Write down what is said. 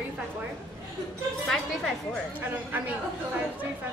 354. 5354. I mean 5354.